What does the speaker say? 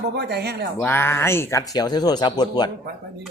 บ่พอใจแห้งแล้ว ว้ายกัดเฉียวใช้โทรศัพท์ปวดปวด ไปไปดี